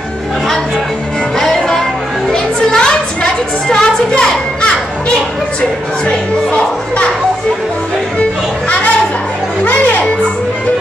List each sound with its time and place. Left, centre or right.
1.4 s music: centre
2.2 s a sound: centre
6.0 s speech: left
8.2 s children playing: left